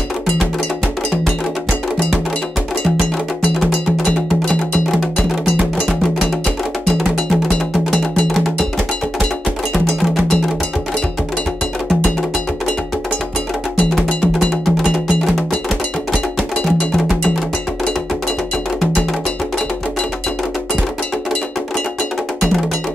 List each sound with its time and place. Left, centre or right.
3.5 s cowbell: centre
13.9 s cowbell: centre